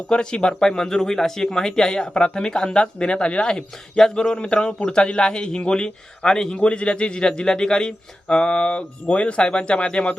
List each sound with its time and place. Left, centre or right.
0.1 s speech: left
6.6 s speech: left